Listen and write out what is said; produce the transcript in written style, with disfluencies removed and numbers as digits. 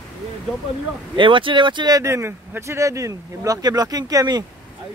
Yeah, jump on the rock. Hey, watch it there, Dean. Watch it there, Dean. You blocking Kemi.